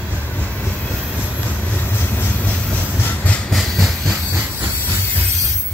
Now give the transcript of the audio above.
(no speech)